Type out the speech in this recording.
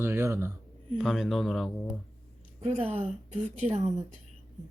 문을 열어놔. 밤에 넣어놓으라고. 그러다가 도둑질 당하면 어떡해.